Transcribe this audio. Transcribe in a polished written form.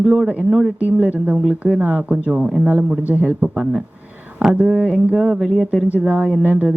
என்னோட டீமில் இருந்தவங்களுக்கு நான் கொஞ்சம் என்னால் முடிஞ்ச ஹெல்ப் பண்ணேன். அது எங்கே வெளியே தெரிஞ்சுதா என்னன்றது.